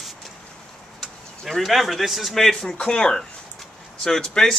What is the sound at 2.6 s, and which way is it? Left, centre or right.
Rub, centre.